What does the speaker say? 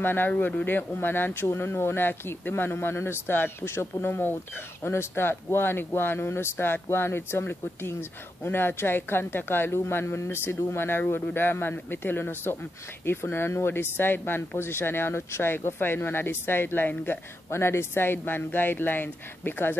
Man a road wid dem woman and true unu know unu a keep di man woman, unu start push up unu mouth, unu start gwaan gwaan, unu start gwaan wid some likkle things. Unu a try contact all di woman when unu see di woman a road wid her man. Mek mi tell unu something. If unu nuh know di side man position, unu try go find one a di sideline, one a di side man guidelines, because